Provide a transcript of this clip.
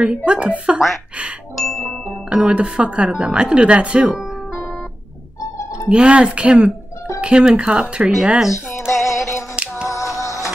What the fuck? Annoy the fuck out of them. I can do that too. Yes, Kim and Copter, yes.